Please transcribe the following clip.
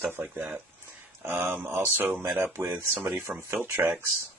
Stuff like that. Also met up with somebody from Filtrexx.